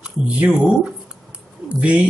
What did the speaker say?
U, V.